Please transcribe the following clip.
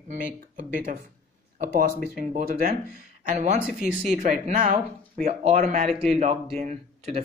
Make a bit of a pause between both of them. And once if you see it right now, we are automatically logged in to the